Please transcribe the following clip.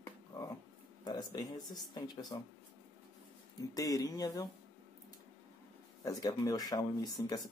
Ó, parece bem resistente, pessoal. Inteirinha, viu? Essa aqui é pro meu Xiaomi Mi 5S.